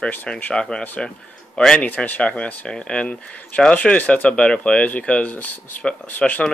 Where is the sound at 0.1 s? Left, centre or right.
Left.